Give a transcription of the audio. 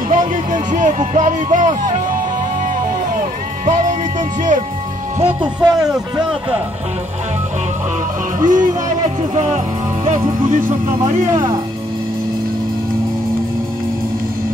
Иван Гайтанджиев, вокали и бас. Павел Гайтанджиев, фотофон на сцената. И най-вече за 10-годишната Мария.